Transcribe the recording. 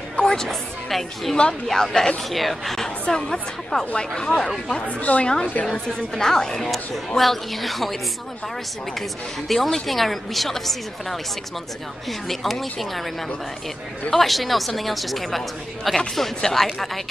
Gorgeous. Thank you. Love the outfit. Thank you. So let's talk about White Collar. What's going on for you in the season finale? Well, you know, it's so embarrassing because the only thing we shot the season finale 6 months ago, and the only thing I remember it. Oh, actually, no, something else just came back to me. Okay. Excellent. So I